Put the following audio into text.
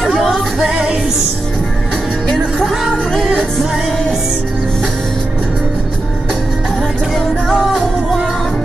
Your face in a crowded place, and I don't know.